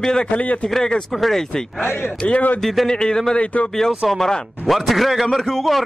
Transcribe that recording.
Itoobiyada kale iyo Tigreega isku xidhaysay, iyagoo diidan in ciidamada Itoobiya u soo maraan. War Tigreega markii ugu.